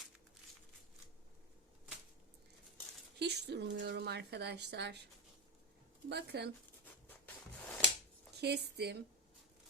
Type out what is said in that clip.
Hiç durmuyorum arkadaşlar. Bakın. Kestim.